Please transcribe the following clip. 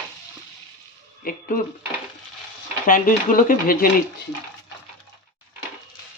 একটু স্যান্ডউইচগুলোকে ভেজে নিচ্ছি।